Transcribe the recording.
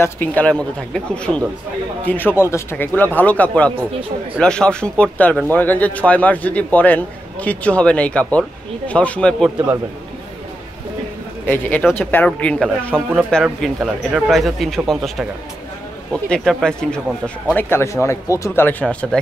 Pink কালারের মধ্যে থাকবে, খুব সুন্দর, 350 টাকা। এগুলো ভালো কাপড় আপু, এগুলো সবসময় পরতে পারবেন। মনে করেন যে 6 মাস যদি পরেন কিচ্ছু হবে না, এই কাপড় সবসময় পরতে পারবেন। এই যে এটা হচ্ছে parrot green colour, সম্পূর্ণ parrot green colour. এটার প্রাইসও 350 টাকা, প্রত্যেকটার প্রাইস 350। অনেক কালেকশন, অনেক প্রচুর কালেকশন আসছে।